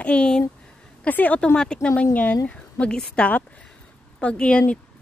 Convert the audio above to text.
Kasi automatic naman yan mag-stop. Pag iyan.